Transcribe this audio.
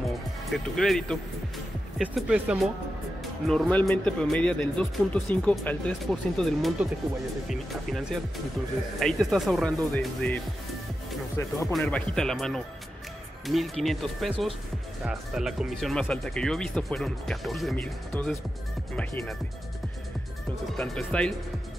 De tu crédito. Este préstamo normalmente promedia del 2.5 al 3% del monto que tú vayas a financiar. Entonces ahí te estás ahorrando desde, no sé, te voy a poner bajita la mano, 1,500 pesos, hasta la comisión más alta que yo he visto fueron 14,000. Entonces imagínate. Entonces tanto Style